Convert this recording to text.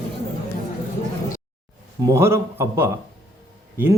ಮೊಹರಂ ಹಬ್ಬ.